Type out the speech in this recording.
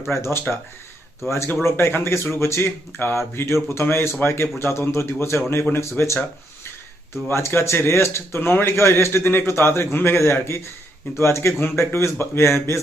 প্রায় 10টা। তো আজকে ব্লগটা এখান থেকে শুরু করছি। আর ভিডিওর প্রথমেই সবাইকে প্রজাতন্ত্র দিবসের অনেক অনেক শুভেচ্ছা। তো আজকে আছে রেস্ট। তো নর্মালি কী হয়, রেস্টের দিনে একটু তাড়াতাড়ি ঘুম ভেঙে যায় আর কি, কিন্তু আজকে ঘুমটা একটু বেশ বেশ।